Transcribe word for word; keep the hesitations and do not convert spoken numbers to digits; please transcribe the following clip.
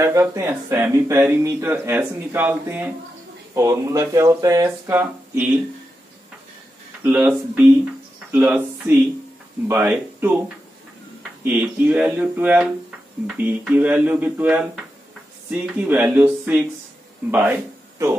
क्या करते हैं, semi perimeter S निकालते हैं। फॉर्मूला क्या होता है एस का, A plus B plus C by two. A की value twelve, B की वैल्यू भी ट्वेल्व, सी की value six by two.